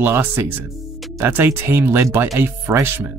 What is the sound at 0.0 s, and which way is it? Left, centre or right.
Speech, right.